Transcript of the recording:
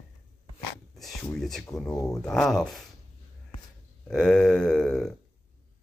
شوية تيكونوا ضعاف.